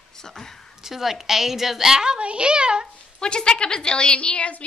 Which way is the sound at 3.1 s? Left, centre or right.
Left.